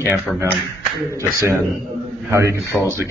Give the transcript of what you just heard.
Can from him, just seeing how he controls the